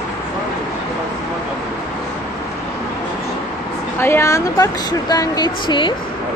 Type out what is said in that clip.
Ayağını bak şuradan geçir.